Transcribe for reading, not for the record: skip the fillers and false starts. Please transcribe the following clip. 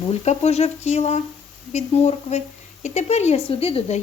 Булька пожовтіла від моркви. І тепер я сюди додаю.